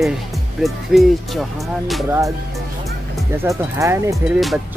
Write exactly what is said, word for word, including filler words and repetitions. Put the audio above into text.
पृथ्वी चौहान राज जैसा तो है नहीं, फिर भी बच्चों।